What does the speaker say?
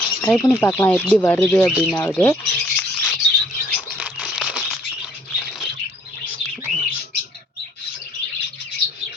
Try பண்ணி பார்க்கலாம் எப்படி வருது அப்படின்னாவது.